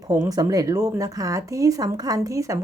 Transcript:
ผงสำเร็จรูปนะคะ ที่สำคัญที่สำ